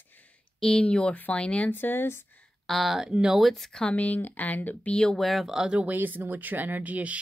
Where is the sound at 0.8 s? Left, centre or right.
Left.